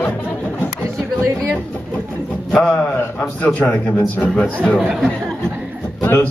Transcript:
Did she believe you? I'm still trying to convince her, but still. Those